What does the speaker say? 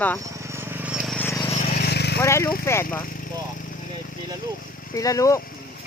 บ่ได้ลูกแฝดบ่ บ่ ในปีละลูก ปีละลูก